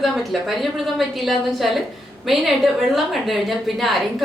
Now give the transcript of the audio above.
പറ്റില്ല. പരിചയപ്പെടുത്താൻ പറ്റിയില്ല എന്ന് വെച്ചാൽ മെയിനായിട്ട് വെള്ളം കണ്ടു കഴിഞ്ഞാൽ പിന്നെ ആരെയും